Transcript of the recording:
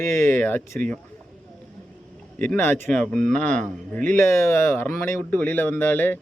ஆச்சரியம். என்ன ஆச்சரியம் அப்படின்னா, வெளியில் அரண்மனையை விட்டு வெளியில் வந்தாலே.